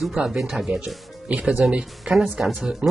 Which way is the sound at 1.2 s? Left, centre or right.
Centre.